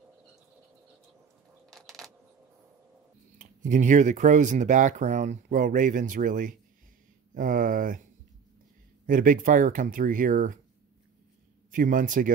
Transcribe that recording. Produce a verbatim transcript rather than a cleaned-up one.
You can hear the crows in the background. Well, ravens, really. Uh, we had a big fire come through here a few months ago.